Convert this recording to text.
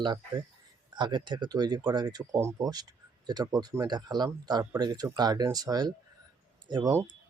লাগবে আগের থেকে তৈরি করা কিছু কম্পোস্ট, যেটা প্রথমে দেখালাম, তারপরে কিছু গার্ডেন সয়েল এবং।